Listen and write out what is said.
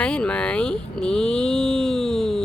เห็นไหม นี่